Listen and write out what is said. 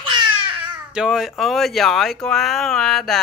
Trời ơi, giỏi quá hoa đào.